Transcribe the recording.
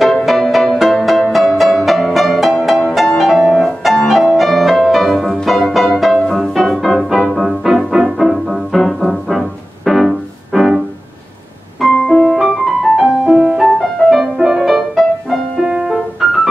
(no speech)